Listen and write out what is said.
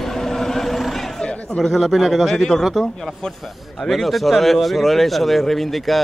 ¿Merece la pena quedarse aquí todo el rato? Y a la fuerza. Bueno, solo el hecho de reivindicar.